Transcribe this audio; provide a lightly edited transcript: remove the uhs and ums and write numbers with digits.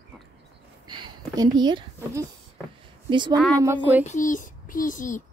And here? What is This one, Mama Kue. Peace, peasy.